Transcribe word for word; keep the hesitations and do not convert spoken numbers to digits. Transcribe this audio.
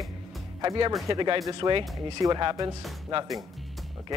Have you ever hit a guy this way and you see what happens? Nothing. Okay?